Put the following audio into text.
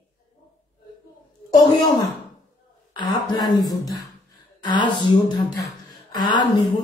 Oghian ọmwa, a plan evil da, a zio dada, a na erhunmwu